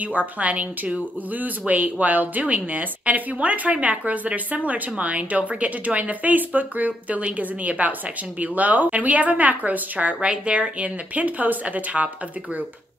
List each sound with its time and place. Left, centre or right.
0.4 s speech: right
10.2 s speech: right